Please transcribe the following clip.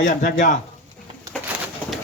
ยันสัญญา